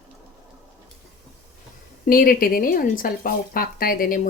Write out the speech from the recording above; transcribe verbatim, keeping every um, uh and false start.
ನೀರಿಟ್ಟಿದ್ದೀನಿ, ಒಂದು ಸ್ವಲ್ಪ ಉಪ್ಪು ಹಾಕ್ತಾ ಇದ್ದೀನಿ.